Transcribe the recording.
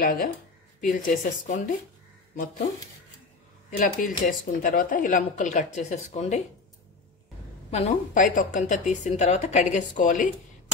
ఇలాగా పీల్ చేసేసుకోండి మొత్తం. ఇలా పీల్ చేసుకున్న తర్వాత ఇలా ముక్కలు కట్ చేసేసుకోండి. మనం పై తొక్కంతా తీసిన తర్వాత కడిగేసుకోవాలి.